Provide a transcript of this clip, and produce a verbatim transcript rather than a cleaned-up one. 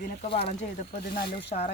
ഇതിനൊക്കെ വളം ചെയ്തപ്പോൾ ഇത് നല്ല ഉഷാറായി.